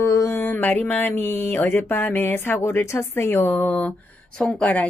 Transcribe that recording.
마리맘이 어젯밤에 사고를 쳤어요. 손가락.